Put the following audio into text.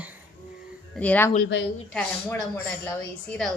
હજી રાહુલભાઈ ઉઠ્યા હે મોડા મોડા, એટલે હવે ઈ સિરાવ.